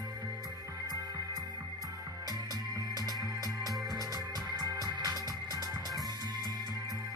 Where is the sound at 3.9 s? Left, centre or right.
Right.